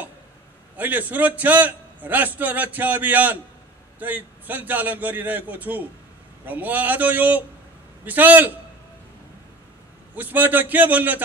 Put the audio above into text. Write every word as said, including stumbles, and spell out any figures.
अहिले सुरक्षा राष्ट्र रक्षा अभियान चाहिँ सञ्चालन गरिरहेको छु र म आज यो विशाल उसबाट के भन्न।